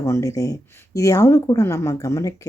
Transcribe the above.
ಗೊಂಡಿದೆ. ಇದು ಯಾವುದು ಕೂಡ ನಮ್ಮ ಗಮನಕ್ಕೆ.